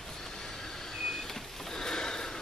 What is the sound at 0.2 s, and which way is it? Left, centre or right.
Vehicle, centre.